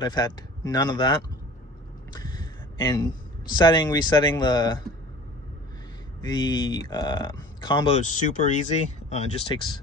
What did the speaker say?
I've had none of that. And resetting the combo is super easy. It just takes